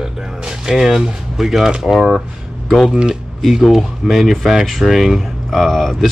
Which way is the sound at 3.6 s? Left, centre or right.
Centre.